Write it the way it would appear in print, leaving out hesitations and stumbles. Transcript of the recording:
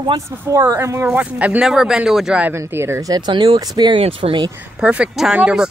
Once before, and we were watching. I've never been to a drive-in theaters. It's a new experience for me. Perfect time to